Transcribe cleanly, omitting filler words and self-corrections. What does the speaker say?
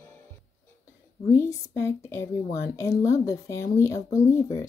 Respect everyone and love the family of believers.